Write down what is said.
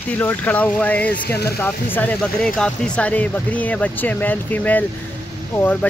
Load खड़ा हुआ है, इसके अंदर काफ़ी सारे बकरे, काफ़ी सारे बकरी हैं, बच्चे मेल फीमेल और।